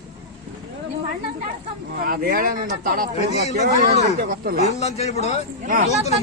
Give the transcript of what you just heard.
ನಿಮ್ಮ ಅಣ್ಣನ್. ಅದು ಹೇಳ ತಡ ಗೊತ್ತಿಲ್ಲ. ಇಲ್ಲ ಅಂತ ಹೇಳ್ಬಿಡು.